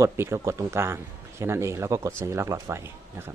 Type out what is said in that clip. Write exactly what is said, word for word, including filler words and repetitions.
กดปิดก็กดตรงกลางแค่นั้นเองแล้วก็กดสัญลักษณ์หลอดไฟนะครับ